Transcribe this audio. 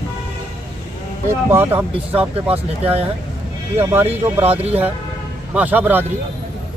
एक बात हम डीसी साहब के पास लेके आए हैं कि हमारी जो बरादरी है, माशा बरादरी।